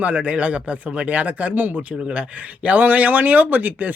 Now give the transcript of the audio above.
டைலாகை பேச மாட்டேன். யாரை கர்மம் பிடிச்சிருங்களே, எவங்க எவனையோ பற்றி பேச.